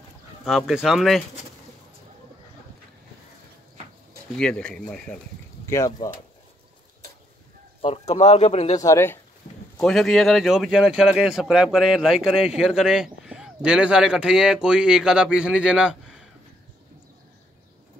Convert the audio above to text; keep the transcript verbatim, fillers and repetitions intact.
आपके सामने। ये देखें माशाल्लाह क्या बात, और कमाल के परिंदे सारे। कोशिश किया करें जो भी चैनल अच्छा लगे सब्सक्राइब करें, लाइक करें, शेयर करें। देने सारे इकट्ठे ही हैं, कोई एक आधा पीस नहीं देना।